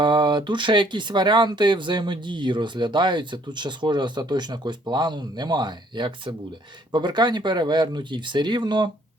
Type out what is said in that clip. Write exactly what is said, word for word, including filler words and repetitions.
Тут ще якісь варіанти взаємодії розглядаються, тут ще, схоже, остаточно якогось плану немає, як це буде. По беркані перевернутій все рівно.